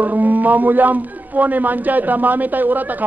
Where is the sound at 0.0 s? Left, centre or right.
Right.